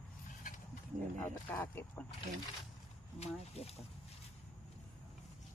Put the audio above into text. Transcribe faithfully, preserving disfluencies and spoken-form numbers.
เดี๋ยวเอาตะกร้าเก็บก่อน ไม้เก็บก่อน